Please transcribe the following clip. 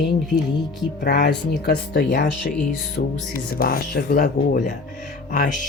Великий праздника стояше Иисус и зваше, глаголя: Аще.